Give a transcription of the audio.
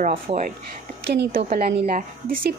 Crawford. At ganito pala nila.